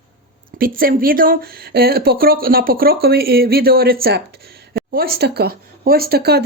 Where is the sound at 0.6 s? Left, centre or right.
Right.